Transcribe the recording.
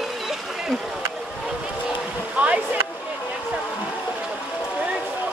I said we get next time we do the big one.